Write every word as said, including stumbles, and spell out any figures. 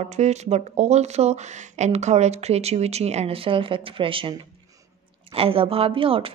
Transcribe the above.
Outfits but also encourage creativity and self-expression. As a Barbie outfit.